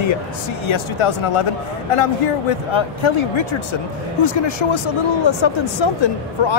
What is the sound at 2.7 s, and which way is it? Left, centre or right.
Speech, left.